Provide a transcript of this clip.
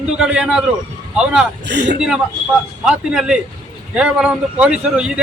ಹಿಂದೂಗಳು ಏನಾದರೂ ಅವನ ಈ ಹಿಂದಿನ ಮಾತಿನಲ್ಲಿ ಕೇವಲ ಒಂದು ಪೊಲೀಸರು ಈ.